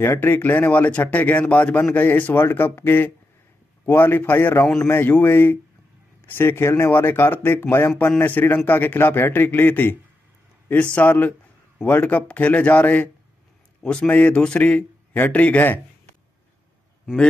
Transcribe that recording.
Hat trick लेने वाले छठे गेंदबाज बन गए। इस वर्ल्ड कप के क्वालिफायर राउंड में यूएई से खेलने वाले कार्तिक मयप्पन ने श्रीलंका के खिलाफ हैट्रिक ली थी। इस साल वर्ल्ड कप खेले जा रहे उसमें ये दूसरी हैट्रिक है।